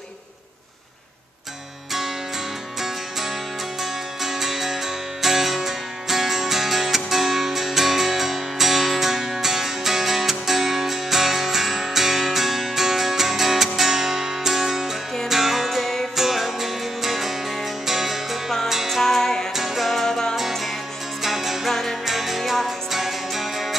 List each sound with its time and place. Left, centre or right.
1.9 s music: centre
18.9 s music: centre
19.5 s music: centre
20.1 s music: centre
20.3 s music: centre
21.6 s music: centre
22.0 s music: centre